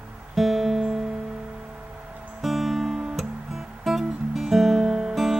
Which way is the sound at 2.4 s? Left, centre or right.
Centre.